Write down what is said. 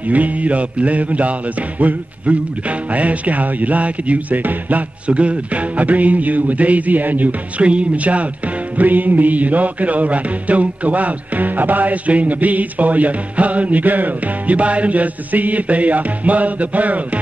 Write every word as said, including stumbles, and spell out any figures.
You eat up eleven dollars worth of food. I ask you how you like it, you say not so good. I bring you a daisy and you scream and shout. Bring me an orchid or I don't go out. I buy a string of beads for you, honey girl. You buy them just to see if they are mother pearl.